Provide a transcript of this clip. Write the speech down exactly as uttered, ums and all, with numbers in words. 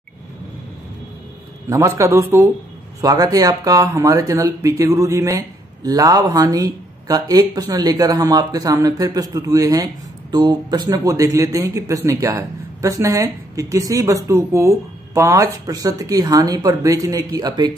नमस्कार दोस्तों, स्वागत है आपका हमारे चैनल पीके गुरुजी में। लाभ हानि का एक प्रश्न लेकर हम आपके सामने फिर प्रस्तुत हुए हैं। तो प्रश्न को देख लेते हैं कि प्रश्न क्या है। प्रश्न है कि किसी वस्तु को पांच प्रतिशत की हानि पर बेचने की अपेक्षा।